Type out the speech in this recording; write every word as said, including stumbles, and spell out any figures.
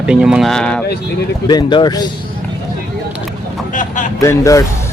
Natin yung mga vendors. Vendors.